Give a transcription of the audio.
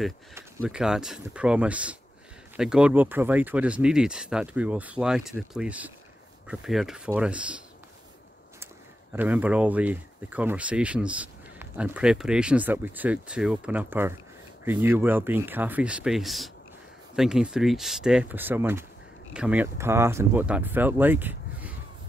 To look at the promise that God will provide what is needed, that we will fly to the place prepared for us. I remember all the conversations and preparations that we took to open up our Renew Wellbeing Cafe space, thinking through each step of someone coming up the path and what that felt like.